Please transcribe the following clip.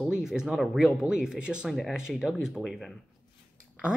Belief is not a real belief, it's just something that SJWs believe in. I